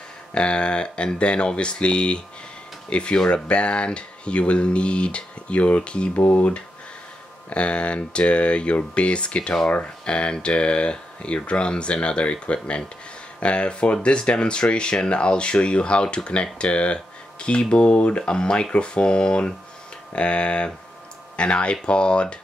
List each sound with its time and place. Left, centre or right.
0.3 s speech: left
6.1 s speech: left
7.4 s speech: left